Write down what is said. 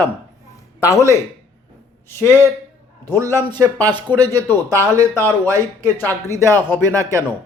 তাহলে সে ধরলাম সে পাশ করে যেত, তাহলে তার ওয়াইফকে চাকরি দেওয়া হবে না কেন?